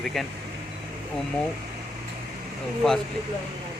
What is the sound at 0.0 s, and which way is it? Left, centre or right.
Speech, centre.